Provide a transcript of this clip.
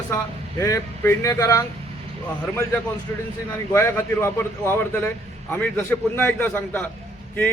आसा हे पेडणेकरांक हरमलच्या कॉन्स्टिट्युन्सीन आनी गोंया खातीर वावरतले. आमी जशें पुन्हा एकदां सांगता की.